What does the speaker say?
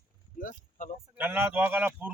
त्यांना दोघाला पूर्ण.